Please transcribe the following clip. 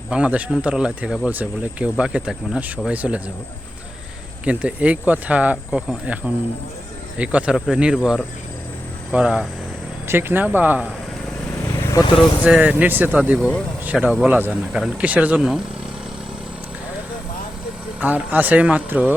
বাংলাদেশ মন্ত্রণালয় থেকে বলছে বলে কেউ বাকি থাকবে না, সবাই চলে যাব। কিন্তু এই কথা কখন এখন এই কথার উপরে নির্ভর করা ঠিক না, বা কতটুকু যে নিশ্চয়তা দিব সেটাও বলা যায় না। কারণ কিসের জন্য আর আছে মাত্র।